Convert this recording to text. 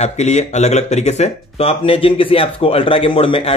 App के लिए अलग अलग तरीके से। तो आपने जिन किसी ऐप्स को ultra game mode में ऐड